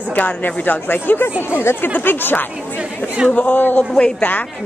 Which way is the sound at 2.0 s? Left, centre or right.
Left.